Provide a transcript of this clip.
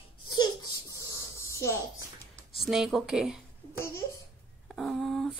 Six. Snake, okay. This.